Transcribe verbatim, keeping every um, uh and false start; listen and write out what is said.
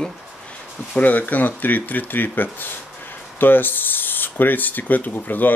От порядъка на три и три, три и пет. Тоест, корейците, което го предлагат,